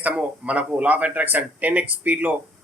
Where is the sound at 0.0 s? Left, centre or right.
Centre.